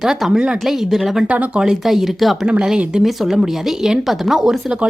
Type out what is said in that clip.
தமிழ்நாட்டில் இது ரெலவெண்ட்டான காலேஜ் தான் இருக்குது அப்படின்னு நம்மளால எதுவுமே சொல்ல முடியாது. ஏன்னு பார்த்தோம்னா ஒரு சில காலேஜ்.